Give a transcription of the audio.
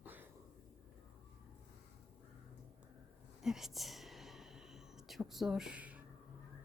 Evet. Çok zor.